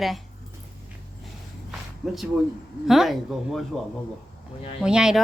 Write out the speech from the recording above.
มันสิบ่ใหญ่กว่าหัวส้วมบ่ บ่ใหญ่ บ่ใหญ่ด